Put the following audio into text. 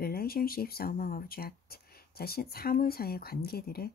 Relationships among objects. 자, 사물 사이의 관계들을.